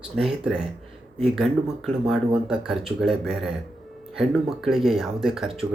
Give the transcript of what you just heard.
ಸ್ನೇಹಿತರೆ, ಈ ಗಂಡು ಮಕ್ಕಳು ಮಾಡುವಂಥ ಖರ್ಚುಗಳೇ ಬೇರೆ, ಹೆಣ್ಣು ಮಕ್ಕಳಿಗೆ ಯಾವುದೇ ಖರ್ಚುಗಳು.